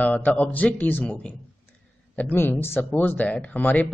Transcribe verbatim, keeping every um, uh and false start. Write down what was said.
The object is moving. That means suppose that हमारे।